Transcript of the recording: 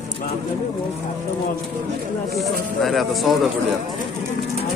Naryoqda savdo bo'lyapti.